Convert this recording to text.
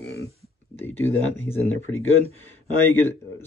They do that. He's in there pretty good. You get